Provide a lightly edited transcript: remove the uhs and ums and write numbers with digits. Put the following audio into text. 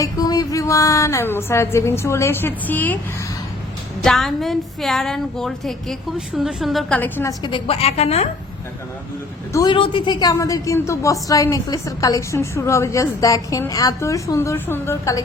আলাইকুম এভরিওয়ান, আমি মুসারাত জেবিন চলে এসেছি diamond fair and gold থেকে। খুব সুন্দর সুন্দর কালেকশন আজকে দেখবো। একানা দুই রতি থেকে আমাদের কিন্তু বসরাই নেকলেসের কালেকশন শুরু হবে। জাস্ট দেখেন এত সুন্দর সুন্দর।